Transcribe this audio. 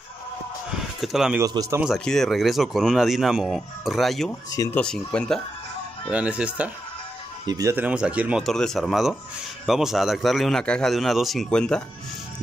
¿Qué tal, amigos? Pues estamos aquí de regreso con una Dinamo Rayo 150. Vean, es esta. Y pues ya tenemos aquí el motor desarmado. Vamos a adaptarle una caja de una 250.